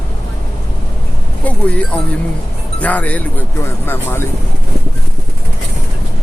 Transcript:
ပုဂ္ဂိုလ်ရေးအောင်မြင်မှုများတယ်လို့ပဲပြောရင်မှန်ပါလိမ့်မယ်။